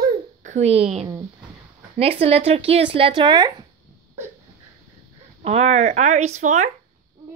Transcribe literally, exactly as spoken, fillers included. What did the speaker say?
Queen. Next to letter Q is letter R. R is for?